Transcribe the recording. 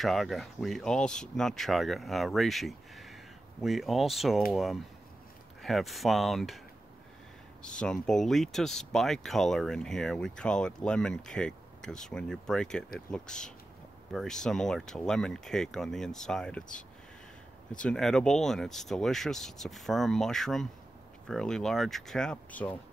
Chaga. We also, not chaga, reishi. We also have found some Boletus bicolor in here. We call it lemon cake because when you break it, it looks very similar to lemon cake on the inside. It's an edible and it's delicious. It's a firm mushroom, fairly large cap, so